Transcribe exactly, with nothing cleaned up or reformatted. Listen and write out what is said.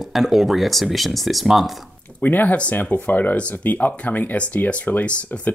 And Albury exhibitions this month. We now have sample photos of the upcoming S D S release of the